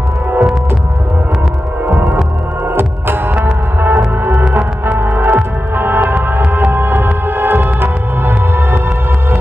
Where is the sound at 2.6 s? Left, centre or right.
Right.